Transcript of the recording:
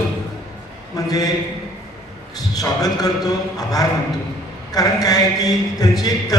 म्हणजे स्वागत करतो, आभार मानतो. कारण काय आहे की त्यांची एक.